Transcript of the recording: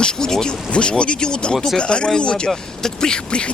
Вы ж ходите вот там только вот это война, орете. Да. Так приходите.